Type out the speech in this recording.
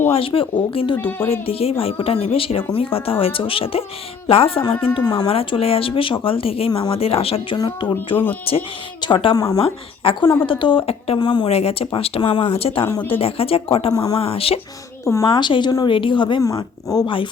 ও আসবে, ও কিন্তু দুপুরের দিকেই ভাইফোঁটা নেবে, সেরকমই কথা হয়েছে ওর সাথে। প্লাস আমার কিন্তু মামারা চলে আসবে সকাল থেকেই, মামাদের আসার জন্য তোড়জোড় হচ্ছে। 6টা মামা, এখন আপাতত একটা মামা মরে গেছে, 5টা মামা আছে, তার মধ্যে দেখা যাক কটা মামা আসে। তো মা সেই জন্য রেডি হবে, মা ও ভাই।